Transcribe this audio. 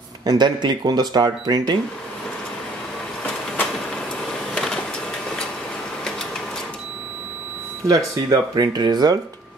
And then click on the start printing. Let's see the print result.